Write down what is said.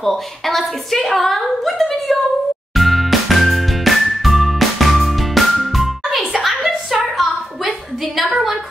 And let's get straight on with the video. Okay, so I'm gonna start off with the number one